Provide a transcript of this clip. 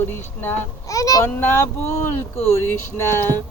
করিস না কন্যা, ভুল করিস না।